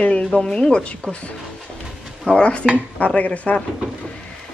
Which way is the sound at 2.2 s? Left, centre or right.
Left.